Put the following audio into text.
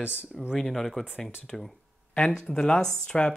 Is really not a good thing to do. And the last strap